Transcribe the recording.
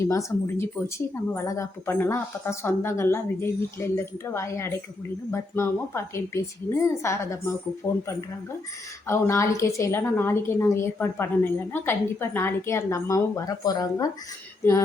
மாதம் முடிஞ்சு போச்சு, நம்ம வளைகாப்பு பண்ணலாம், அப்போ தான் சொந்தங்கள்லாம் விஜய் வீட்டில் இல்லைன்ற வாயை அடைக்க முடியும்னு பத்மாவும் பாட்டியும் பேசிக்கின்னு சாரதாம்மாவுக்கு ஃபோன் பண்ணுறாங்க. அவங்க நாளைக்கே செய்யலாம், நாளைக்கே நாங்கள் ஏற்பாடு பண்ணணும், இல்லைன்னா கண்டிப்பாக நாளைக்கே அந்த அம்மாவும் வரப்போகிறாங்க.